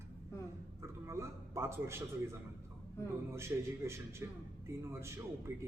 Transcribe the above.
तर तुम्हाला 5 वर्षाचा विजा मिळतो. 2 वर्ष एज्युकेशनचे, 3 वर्ष OPT.